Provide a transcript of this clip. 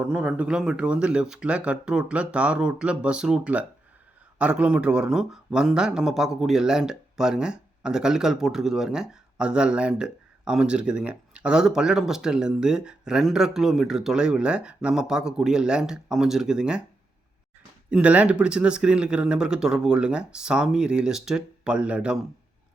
வரணும். 2 கிலோமீட்டர் வந்து லெஃப்ட்டில் கட் ரோட்டில், தார் ரோட்டில், பஸ் ரூட்டில் அரை கிலோமீட்டர் வரணும். வந்தால் நம்ம பார்க்கக்கூடிய லேண்ட் பாருங்கள், அந்த கல்லுக்கால் போட்டிருக்குது பாருங்க, அதுதான் லேண்டு அமைஞ்சிருக்குதுங்க. அதாவது பல்லடம் பஸ் ஸ்டாண்ட்லேருந்து 2.5 கிலோமீட்டர் தொலைவில் நம்ம பார்க்கக்கூடிய லேண்ட் அமைஞ்சிருக்குதுங்க. இந்த லேண்டு பிடிச்சிருந்தா ஸ்க்ரீனில் இருக்கிற நம்பருக்கு தொடர்பு கொள்ளுங்கள். சாமி ரியல் எஸ்டேட், பல்லடம்.